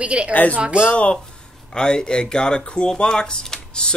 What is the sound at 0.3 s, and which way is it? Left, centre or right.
Speech, left.